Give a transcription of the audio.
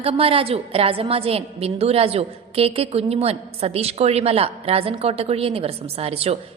Thankamma Raju, Rajamma Jayan, Bindu Raju, KK Kunjumon, Satheesh Kozhimala, Rajan Kottakuzhi എന്നിവർ സംസാരിച്ചു.